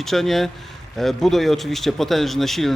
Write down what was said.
Ćwiczenie. Buduje oczywiście potężny, silny.